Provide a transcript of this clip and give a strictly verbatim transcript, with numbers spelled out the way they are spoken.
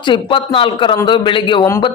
ಇಪ್ಪತ್ನಾಲ್ಕರಂದು ಬೆಳಿಗ್ಗೆ ಒಂಬತ್ತು.